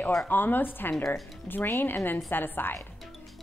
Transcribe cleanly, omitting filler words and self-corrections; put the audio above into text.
Or almost tender, drain and then set aside.